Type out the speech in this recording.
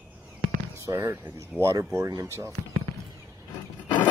That's what I heard. He's waterboarding himself.